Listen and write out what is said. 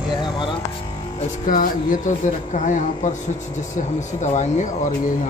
ये है हमारा इसका, ये तो दे रखा है यहाँ पर स्विच जिससे हम इसे दबाएंगे और ये यहाँ।